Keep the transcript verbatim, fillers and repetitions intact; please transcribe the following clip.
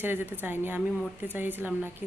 ছেড়ে যেতে চাইনি। আমি মরতে চাইছিলাম না।